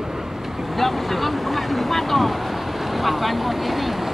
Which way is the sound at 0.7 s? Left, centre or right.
Centre.